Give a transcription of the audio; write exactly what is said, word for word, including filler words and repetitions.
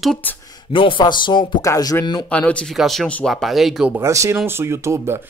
Tout non fason pou ka jwenn nou an notifikasyon sou aparèy ke ou branche nou sou YouTube.